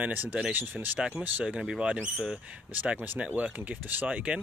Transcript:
Awareness and donations for nystagmus, so we're going to be riding for Nystagmus Network and Gift of Sight again.